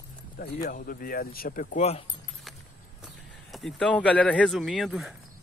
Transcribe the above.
Tá aí a rodoviária de Chapecó. Então, galera, resumindo,